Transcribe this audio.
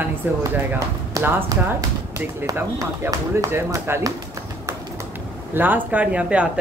आसानी से हो जाएगा। लास्ट कार्ड देख लेता हूँ माँ क्या बोले। जय माँ काली। लास्ट कार्ड यहाँ पे आता।